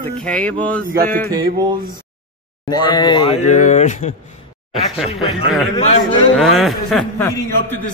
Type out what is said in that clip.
The cables, You got the cables. Hey, dude. Actually, went my whole life has been leading up to this.